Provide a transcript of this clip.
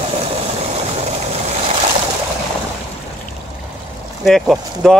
Ecco, do.